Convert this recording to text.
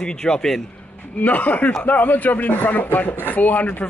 If you drop in. No, no, I'm not dropping in front of like 400.